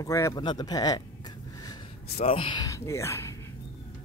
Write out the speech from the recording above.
Grab another pack. So, yeah.